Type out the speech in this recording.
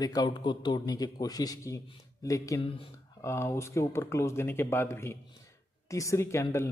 Breakout को तोड़ने की कोशिश की, लेकिन उसके ऊपर क्लोज देने के बाद भी तीसरी कैंडल।